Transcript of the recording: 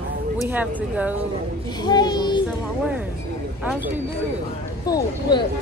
We have to go. Hey. Somewhere. Where? Oh, she do. Look.